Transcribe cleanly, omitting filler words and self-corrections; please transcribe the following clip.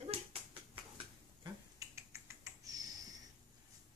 Come here. Come.